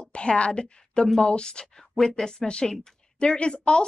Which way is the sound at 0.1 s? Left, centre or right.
Left.